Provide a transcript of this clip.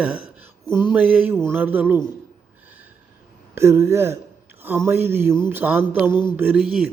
உண்மையை உணர்தலும் பெருக அமைதியும் சாந்தமும் பெருகி.